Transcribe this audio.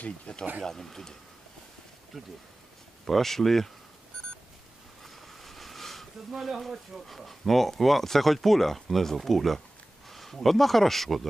Это глянемо туди. Туди. Пошли. Одна лягла чітко. Ну, це хоч пуля внизу, пуля. Одна хорошо, да.